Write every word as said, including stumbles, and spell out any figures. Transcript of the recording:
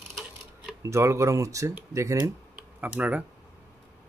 জল গরম হচ্ছে, দেখে নিন আপনারা।